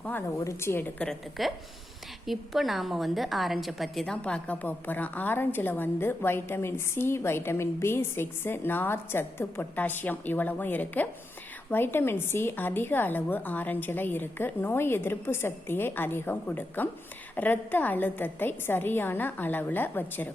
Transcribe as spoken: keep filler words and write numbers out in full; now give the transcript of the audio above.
அதை உரித்து எடுக்கிறதுக்கு. இப்போ நாம் வந்து ஆரஞ்சை பற்றி தான் பார்க்க போகிறோம். ஆரஞ்சில் வந்து vitamin C, vitamin B six, நார்ச்சத்து, பொட்டாசியம் இவ்வளவும் இருக்குது. வைட்டமின் சி அதிக அளவு ஆரஞ்சில் இருக்குது. நோய் எதிர்ப்பு சக்தியை அதிகம் கொடுக்கும். இரத்த அழுத்தத்தை சரியான அளவில் வச்சிருக்கும்.